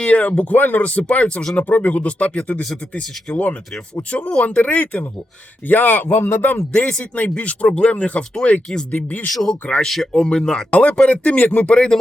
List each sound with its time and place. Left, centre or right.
0.0 s speech: left
6.7 s speech: left
9.3 s speech: centre
10.1 s speech: centre
10.7 s speech: left